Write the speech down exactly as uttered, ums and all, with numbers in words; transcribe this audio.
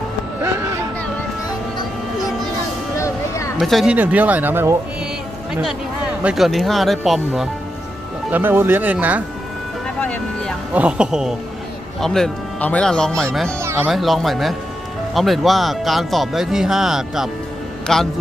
แต่วันนี้ต้องที่หนึ่งเลยอ่ะ ไม่ใช่ที่หนึ่งที่เท่าไหร่นะแม่โอ ที่ไม่เกินที่ห้า ไม่เกินที่ห้าได้ปอมเหรอ แล้วแม่โอเลี้ยงเองนะ ให้พ่อเอ็มเลี้ยง โอ้โหออมเล็ตเอาไหมล่ะลองใหม่ไหมเอาไหมลองใหม่ไหมออมเล็ตว่าการสอบได้ที่ ห้า กับการ